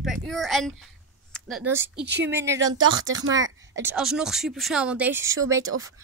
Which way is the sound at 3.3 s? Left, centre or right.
Centre.